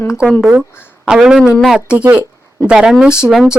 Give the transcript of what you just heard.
ಅನ್ಕೊಂಡು ಅವಳು ನಿನ್ನ ಅತ್ತಿಗೆ ಧರಣಿ ಶಿವಂ.